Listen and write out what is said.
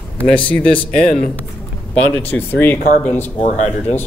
And I see this N bonded to 3 carbons or hydrogens.